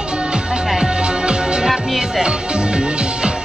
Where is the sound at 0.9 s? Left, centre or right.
Right.